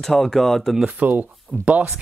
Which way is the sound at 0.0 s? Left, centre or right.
Centre.